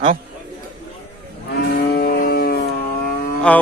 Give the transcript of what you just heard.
เอา